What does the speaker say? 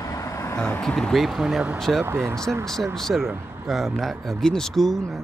Keeping the grade point average up, and et cetera, et cetera, et cetera. Not getting to school, not